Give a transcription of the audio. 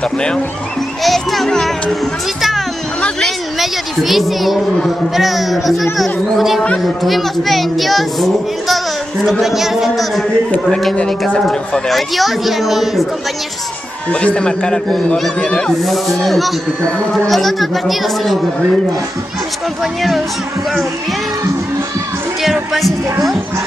Torneo? Estaba medio difícil, pero nosotros tuvimos fe en Dios, en todos mis compañeros, en todos. ¿A quién dedicas el triunfo de hoy? A Dios y a mis compañeros. ¿Pudiste marcar algún gol el día de hoy? No, los otros partidos sí. Mis compañeros jugaron bien, metieron pases de gol.